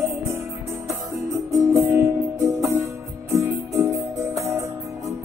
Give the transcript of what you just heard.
(no speech)